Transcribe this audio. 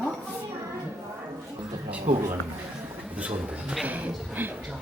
피부 보러 가는 거 무서운데.